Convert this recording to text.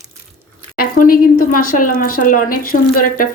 এখনই কিন্তু মাশাআল্লাহ মাশাআল্লাহ অনেক সুন্দর একটা।